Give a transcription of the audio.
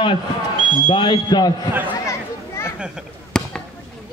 22-10।